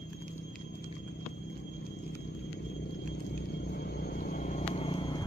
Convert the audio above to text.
(no speech)